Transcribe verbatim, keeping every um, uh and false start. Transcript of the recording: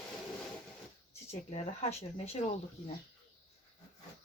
Çiçeklerle haşır neşir olduk yine.